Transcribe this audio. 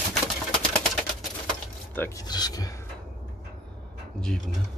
Taki troszkę dziwny.